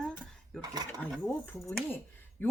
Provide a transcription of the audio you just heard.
이렇게 요 부분이.